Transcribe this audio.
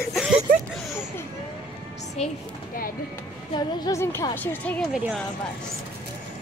Safe dead. No, this doesn't count. She was taking a video of us.